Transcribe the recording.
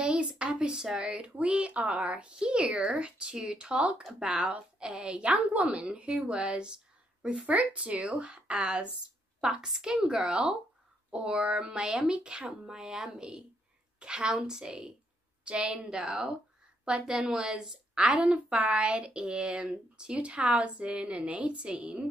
Today's episode, we are here to talk about a young woman who was referred to as Buckskin Girl or Miami County Jane Doe, but then was identified in 2018.